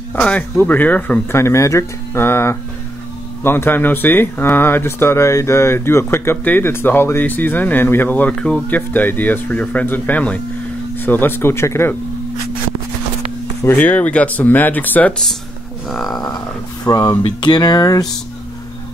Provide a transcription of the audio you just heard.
Hi, Wilbur here from Kinda Magic. Long time no see. I just thought I'd do a quick update. It's the holiday season and we have a lot of cool gift ideas for your friends and family. So let's go check it out. Over here we got some magic sets from beginners.